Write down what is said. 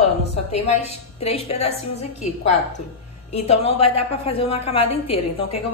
Só tem mais 3 pedacinhos aqui, 4. Então não vai dar pra fazer uma camada inteira. Então o que que eu